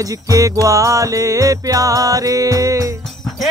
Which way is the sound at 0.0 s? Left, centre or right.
Right.